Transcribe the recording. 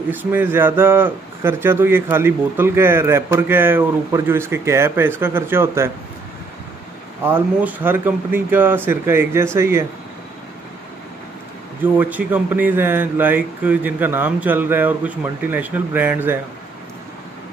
इसमें ज़्यादा ख़र्चा तो ये खाली बोतल का है, रैपर का है और ऊपर जो इसके कैप है इसका ख़र्चा होता है। आलमोस्ट हर कंपनी का सिरका एक जैसा ही है। जो अच्छी कंपनीज़ हैं लाइक जिनका नाम चल रहा है और कुछ मल्टीनेशनल ब्रांड्स हैं।